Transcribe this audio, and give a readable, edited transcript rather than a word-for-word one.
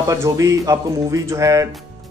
पर जो भी आपको मूवी जो है।